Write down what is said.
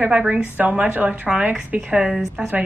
I bring so much electronics because that's my